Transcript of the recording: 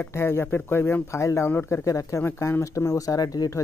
है या फिर कोई भी हम फाइल डाउनलोड करके रखे हुए काइनमास्टर में, वो सारा डिलीट हो।